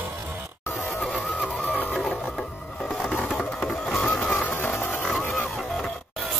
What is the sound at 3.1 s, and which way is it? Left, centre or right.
Music, left.